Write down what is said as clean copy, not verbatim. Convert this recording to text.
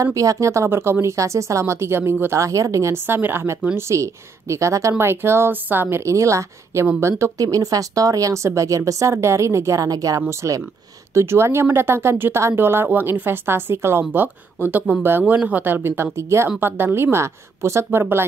Pihaknya telah berkomunikasi selama 3 minggu terakhir dengan Samir Ahmed Munsi. Dikatakan Michael, Samir inilah yang membentuk tim investor yang sebagian besar dari negara-negara Muslim. Tujuannya mendatangkan jutaan dolar uang investasi ke Lombok untuk membangun hotel bintang 3, 4, dan 5, pusat perbelanjaan.